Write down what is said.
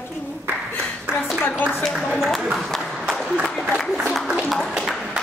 Merci ma grande sœur Maman.